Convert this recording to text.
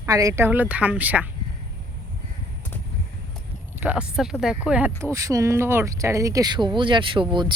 আর এটা হলো ধামসা। রাস্তাটা দেখো এত সুন্দর, চারিদিকে সবুজ আর সবুজ।